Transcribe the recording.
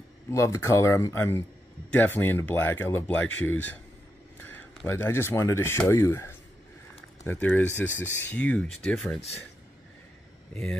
Love the color. I'm definitely into black. I love black shoes. But I just wanted to show you that there is this huge difference.